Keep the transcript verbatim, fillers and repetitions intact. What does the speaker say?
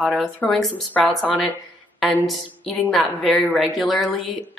Throwing some sprouts on it, and eating that very regularly.